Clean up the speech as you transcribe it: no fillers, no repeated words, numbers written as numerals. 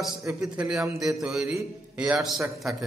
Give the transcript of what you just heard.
Epithelium দিয়ে তৈরি air sec থাকে।